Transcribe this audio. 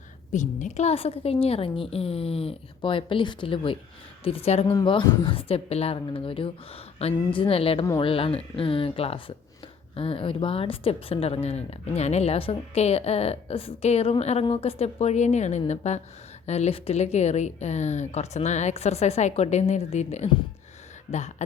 പിന്നെ ക്ലാസ്സൊക്കെ കഴിഞ്ഞ് ഇറങ്ങി പോയപ്പോൾ ലിഫ്റ്റിൽ പോയി. തിരിച്ചിറങ്ങുമ്പോൾ സ്റ്റെപ്പിലാണ് ഇറങ്ങണത്. ഒരു 5 നിലയുടെ മുകളിലാണ് ക്ലാസ്. ഒരുപാട് സ്റ്റെപ്സ് ഉണ്ട് ഇറങ്ങാനായിട്ട്. അപ്പം ഞാൻ എല്ലാ ദിവസവും കയറും ഇറങ്ങുമൊക്കെ സ്റ്റെപ്പ് വഴി തന്നെയാണ്. ഇന്നിപ്പം ലിഫ്റ്റിൽ കയറി കുറച്ചൊന്ന് എക്സർസൈസ് ആയിക്കോട്ടെ എന്ന് കരുതിയിട്ട്. ദാ.